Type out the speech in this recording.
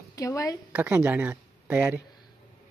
क्या भाई? कखें जाणे आज तैयारी?